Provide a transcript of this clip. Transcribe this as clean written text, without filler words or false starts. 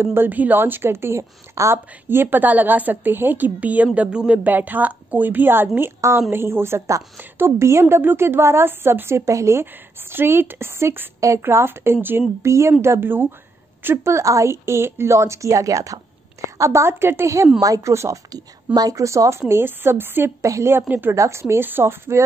Symbol भी launch करते हैं। आप ये पता लगा सकते हैं कि BMW में बैठा कोई भी आदमी आम नहीं हो सकता। तो BMW के द्वारा सबसे पहले straight 6 aircraft engine BMW IIIA launch किया गया था। अब बात करते हैं माइक्रोसॉफ्ट की। माइक्रोसॉफ्ट ने सबसे पहले अपने प्रोडक्ट्स में सॉफ्टवेयर